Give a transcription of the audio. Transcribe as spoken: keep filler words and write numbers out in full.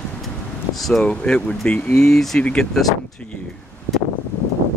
So it would be easy to get this one to you.